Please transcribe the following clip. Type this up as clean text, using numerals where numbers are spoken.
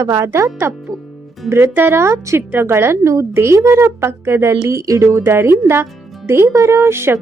ವಾದ ತಪ್ಪು. ಮೃತರ ಚಿತ್ರಗಳನ್ನು ದೇವರ ಪಕ್ಕದಲ್ಲಿ ಇಡುವುದರಿಂದ ದೇವರ.